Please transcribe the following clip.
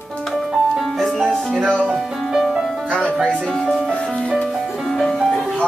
Isn't this, you know, kind of crazy?